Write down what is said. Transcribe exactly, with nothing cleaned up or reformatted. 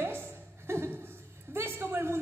¿Ves? ¿Ves cómo el mundo